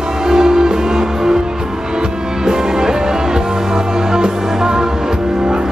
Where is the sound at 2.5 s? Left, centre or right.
Centre.